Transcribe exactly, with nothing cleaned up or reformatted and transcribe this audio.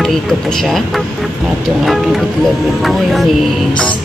Prito ko siya. At yung aking itlog with mayonnaise.